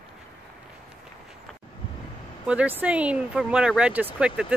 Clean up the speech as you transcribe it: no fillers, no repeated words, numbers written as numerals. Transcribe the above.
Well, they're saying, from what I read just quick, that